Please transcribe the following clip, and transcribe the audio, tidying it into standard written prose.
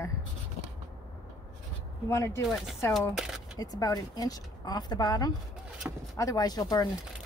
You want to do it so it's about an inch off the bottom. Otherwise you'll burn.